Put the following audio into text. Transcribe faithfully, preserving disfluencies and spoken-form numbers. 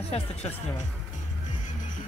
Сейчас-то что снимать?